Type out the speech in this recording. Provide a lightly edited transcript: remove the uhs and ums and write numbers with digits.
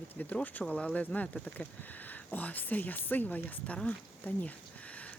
Відрощувала, але, знаєте, таке: о, все, я сива, я стара. Та ні.